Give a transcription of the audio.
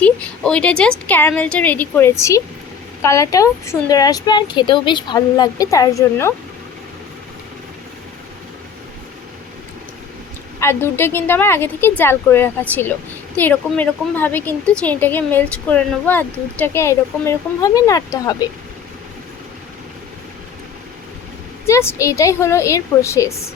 ওইটা just ক্যারামেলটা ready করেছি, কালারটাও সুন্দর আসবে আর খেতেও বেশ ভালো লাগবে তার জন্য। আর দুধটা কিন্তু আমার আগে থেকে জাল করে রাখা ছিল। তো এরকমভাবে কিন্তু চিনিটাকে মেল্ট করে নেবো আর দুধটাকে এরকমভাবে নাড়তে হবে। জাস্ট এটাই হলো এর প্রসেস।